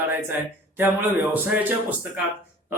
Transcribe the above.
काढायचा आहे. त्यामुळे व्यवसायाच्या पुस्तकात.